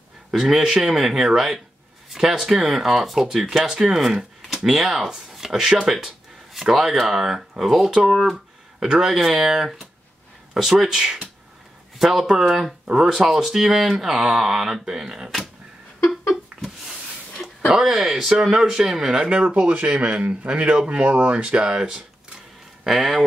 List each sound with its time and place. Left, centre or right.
0.3 s speech: centre
5.8 s a sound: centre
6.7 s speech: centre
7.9 s speech: right
8.7 s a sound: right
9.0 s speech: centre
16.6 s a sound: centre
17.7 s speech: centre
19.3 s speech: right
22.8 s speech: centre